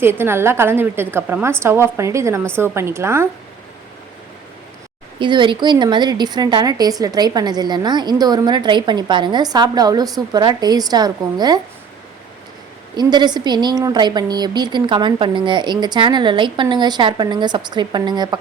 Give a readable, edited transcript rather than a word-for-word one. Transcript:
சேர்த்து நல்லா கலந்து விட்டதுக்கப்புறமா ஸ்டவ் ஆஃப் பண்ணிவிட்டு இதை நம்ம சர்வ் பண்ணிக்கலாம். இது வரைக்கும் இந்த மாதிரி டிஃப்ரெண்ட்டான டேஸ்ட்டில் ட்ரை பண்ணது இல்லைன்னா இந்த ஒரு முறை ட்ரை பண்ணி பாருங்கள். சாப்பிட அவ்வளோ சூப்பராக டேஸ்ட்டாக இருக்குங்க. இந்த ரெசிபியை நீங்களும் ட்ரை பண்ணி எப்படி இருக்குன்னு கமெண்ட் பண்ணுங்கள். எங்கள் சேனலை லைக் பண்ணுங்கள், ஷேர் பண்ணுங்கள், சப்ஸ்கிரைப் பண்ணுங்கள்.